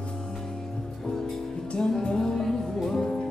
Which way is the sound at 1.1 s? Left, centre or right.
Left.